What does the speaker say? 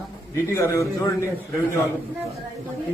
DT గారు ఎవరు చూడండి, రెవెన్యూ వాళ్ళు.